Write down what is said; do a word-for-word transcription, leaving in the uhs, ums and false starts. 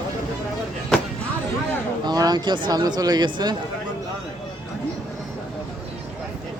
আমার আঙ্কেল সামনে চলে গেছে।